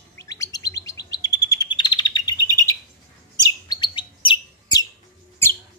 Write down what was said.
(no speech)